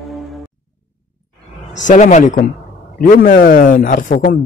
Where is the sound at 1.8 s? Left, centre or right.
Left.